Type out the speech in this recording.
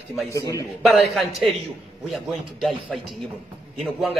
But I can tell you, we are going to die fighting muno. Lino ggwanga.